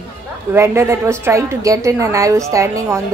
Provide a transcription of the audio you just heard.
vendor that was trying to get in, and I was standing on